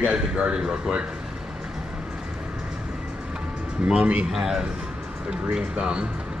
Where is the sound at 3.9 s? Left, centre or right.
Right.